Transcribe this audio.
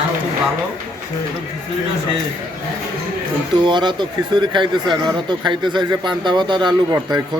খুব ভালো এবং খিচুড়িটাও শেষ। কিন্তু ওরা তো খিচুড়ি খাইতে চায় না, ওরা তো খাইতে চাইছে পান্তা ভাত আর আলু ভর্তা।